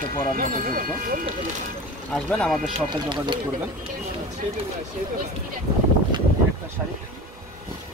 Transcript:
পরার মতো যোগ্য। আসবেন, আমাদের শপে যোগাযোগ করবেন। একটা শাড়ি।